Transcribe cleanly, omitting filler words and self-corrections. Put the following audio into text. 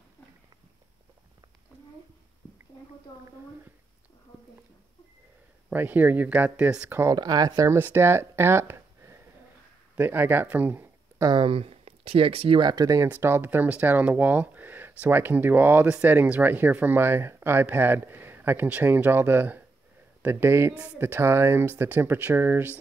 Right here, you've got this called iThermostat app that I got from TXU after they installed the thermostat on the wall. So I can do all the settings right here from my iPad. I can change all the dates, the times, the temperatures.